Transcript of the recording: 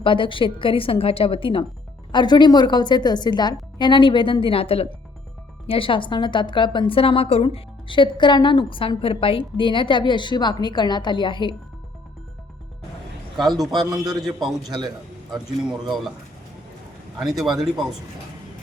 उत्पादक शेतकरी संघाच्या वतीनं अर्जुनी मोरगावचे तहसीलदार यांना निवेदन देण्यात आलं. या शासनानं तात्काळ पंचनामा करून शेतकऱ्यांना नुकसान भरपाई देण्यात यावी अशी मागणी करण्यात आली आहे. काल दुपारनंतर जे पाऊस झाले अर्जुनी मोरगावला आणि ते वादळी पाऊस होता.